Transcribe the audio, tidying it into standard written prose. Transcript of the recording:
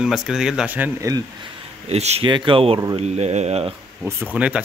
الماسكات جلد عشان الشياكه والسخونيه بتاعت.